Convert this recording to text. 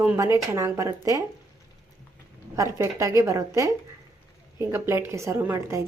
ತುಂಬಾ ಚೆನ್ನಾಗಿ ಬರುತ್ತೆ, ಪರ್ಫೆಕ್ಟಾಗಿ ಬರುತ್ತೆ. ಈಗ ಪ್ಲೇಟ್ಗೆ ಸರ್ವ್ ಮಾಡ್ತಾಯಿದ್ದೀನಿ.